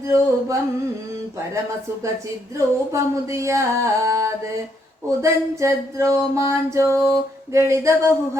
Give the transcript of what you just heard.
രൂപം പരമസുഖചിദ്രൂപമുദിയാത് ഉദഞ്ചദ്രോമാഞ്ചോ ഗളിതബഹു.